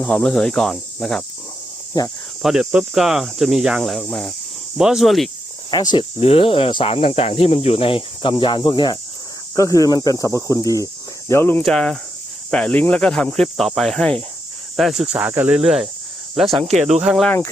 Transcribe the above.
หอมระเหยก่อนนะครับ เนี่ยพอเด็ดปุ๊บก็จะมียางไหลออกมา Boswellic acid หรือสารต่างๆ ที่มันอยู่ในกำยานพวกเนี้ย ก็คือมันเป็นสรรพคุณดี เดี๋ยวลุงจะแปะลิงก์แล้วก็ทำคลิปต่อไปให้ ได้ศึกษากันเรื่อยๆ และสังเกตดูข้างล่าง